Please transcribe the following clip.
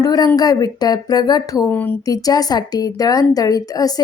पांडुरंग विठ्ठल प्रगट होऊन तिच्यासाठी दळण दळीत असे.